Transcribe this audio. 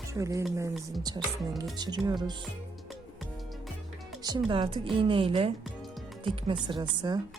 Şöyle ilmeğimizin içerisinden geçiriyoruz. Şimdi artık iğne ile dikme sırası.